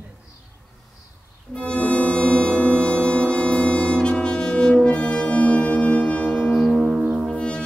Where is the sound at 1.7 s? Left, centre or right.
Left.